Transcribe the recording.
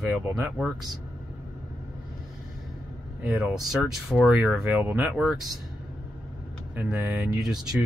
Available networks. It'll search for your available networks, and then you just choose.